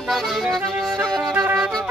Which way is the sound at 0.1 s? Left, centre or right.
Centre.